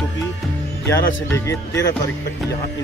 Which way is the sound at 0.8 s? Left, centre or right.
Centre.